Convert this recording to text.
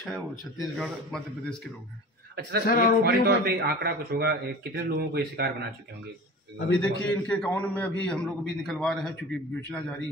है वो छत्तीसगढ़, मध्य प्रदेश के लोग हैं। अच्छा सर, आरोपियों तौर पे आंकड़ा कुछ होगा, कितने लोगों को ये शिकार बना चुके होंगे? अभी देखिए इनके अकाउंट में अभी हम लोग भी निकलवा रहे हैं, चूंकि विवेचना जारी।